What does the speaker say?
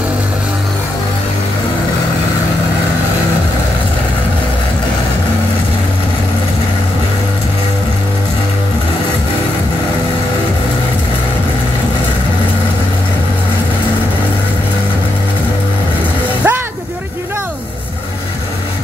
Jadi original.